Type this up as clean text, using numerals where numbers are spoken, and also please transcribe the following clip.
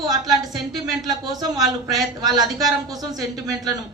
అట్లాంటి సెంటిమెంట్ల కోసం వాళ్ళ అధికారం కోసం సెంటిమెంట్లను.